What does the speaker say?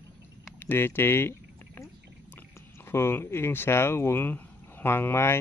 Địa chỉ phường Yên Sở, quận Hoàng Mai.